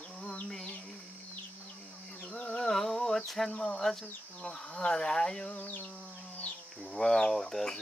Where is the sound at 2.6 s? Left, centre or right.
Centre.